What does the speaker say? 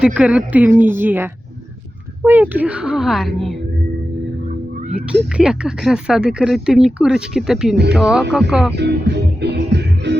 Декоративні є. Ой, які гарні. Яка краса, декоративні курочки та півники. О-ко-ко.